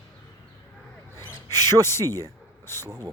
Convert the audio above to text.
Що сіє? Слово.